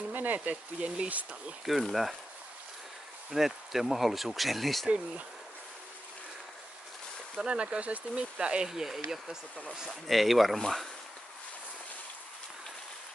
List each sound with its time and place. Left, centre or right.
0.1 s speech: right
0.7 s speech: right
1.7 s speech: centre
3.3 s speech: centre
4.8 s speech: right
7.4 s speech: right
8.6 s speech: centre